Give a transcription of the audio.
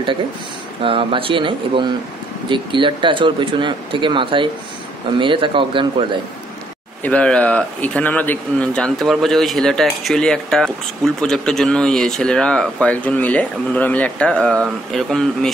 ছেলেটাকে বাঁচিয়ে নেয় এবং যে কিলারটা আছে ওর পেছনে থেকে মাথায় মেরে তাকে অজ্ঞান করে দেয়। এবার এখানে আমরা জানতে পারবো যে ওই ছেলেটা অ্যাকচুয়ালি একটা স্কুল প্রজেক্টের জন্য ওই ছেলেরা কয়েকজন মিলে, বন্ধুরা মিলে একটা এরকম।